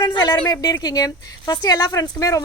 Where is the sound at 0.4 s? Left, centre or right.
Left.